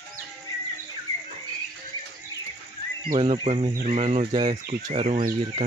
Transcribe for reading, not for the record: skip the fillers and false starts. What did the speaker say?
Bueno, pues mis hermanos ya escucharon allí el canto.